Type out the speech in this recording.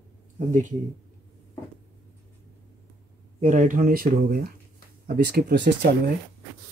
अब देखिए ये राइट होने शुरू हो गया। अब इसकी प्रोसेस चालू है।